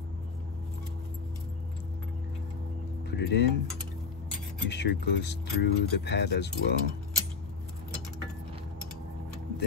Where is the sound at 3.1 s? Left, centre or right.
Left.